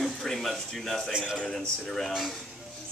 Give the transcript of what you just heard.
Pretty much do nothing other than sit around.